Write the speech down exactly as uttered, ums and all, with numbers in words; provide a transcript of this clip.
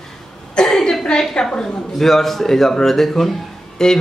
এটা প্রাইট কাপড়ের মধ্যে। ভিউয়ার্স, এই যে আপনারা দেখুন, এই।